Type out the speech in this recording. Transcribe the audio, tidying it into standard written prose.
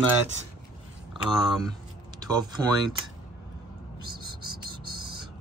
That 12 point.